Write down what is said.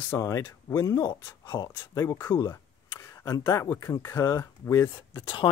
Side were not hot, they were cooler. And that would concur with the